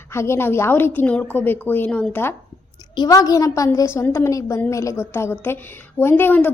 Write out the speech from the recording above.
ಹಾಗೆ ನಾವು ಯಾವ ರೀತಿ ನೋಡ್ಕೋಬೇಕು ಏನು ಅಂತ. ಇವಾಗ ಏನಪ್ಪ ಅಂದರೆ ಸ್ವಂತ ಮನೆಗೆ ಬಂದ ಮೇಲೆ ಗೊತ್ತಾಗುತ್ತೆ. ಒಂದೇ ಒಂದು.